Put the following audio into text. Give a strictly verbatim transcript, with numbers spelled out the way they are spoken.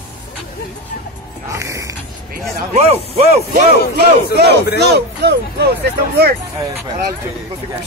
Uou, uou, uou, flow, flow, flow, flow, flow, vocês estão mortos. Caralho, tio, não consigo.